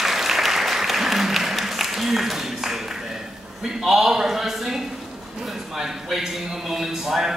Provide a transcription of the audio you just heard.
Excuse me, Monsieur Lefebvre. We are rehearsing. Wouldn't mind waiting a moment. My